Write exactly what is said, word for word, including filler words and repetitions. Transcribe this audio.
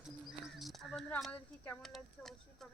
আর বন্ধুরা, আমাদের কি কেমন লাগছে অবশ্যই।